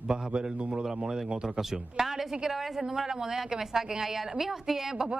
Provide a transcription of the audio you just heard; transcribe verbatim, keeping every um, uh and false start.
Vas a ver el número de la moneda en otra ocasión. Claro, yo sí quiero ver ese número de la moneda que me saquen ahí. A viejos tiempos, por